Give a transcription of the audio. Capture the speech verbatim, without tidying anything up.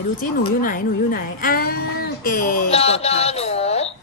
ดูจี้หนูอยู่ไหน หนูอยู่ไหนอ่าเก่ง นอกดค่ะ หนู